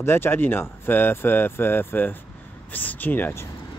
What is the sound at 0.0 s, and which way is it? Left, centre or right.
Speech, left.